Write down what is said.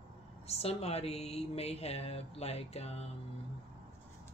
Somebody may have like,